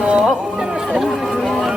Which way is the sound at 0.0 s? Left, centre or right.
Right.